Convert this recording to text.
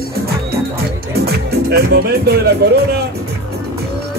El momento de la corona.